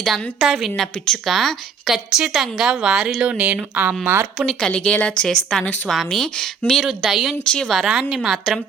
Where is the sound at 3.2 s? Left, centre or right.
Centre.